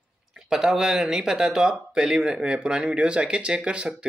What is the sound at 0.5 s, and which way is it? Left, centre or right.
Speech, centre.